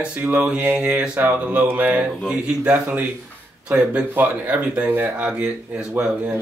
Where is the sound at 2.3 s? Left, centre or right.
Centre.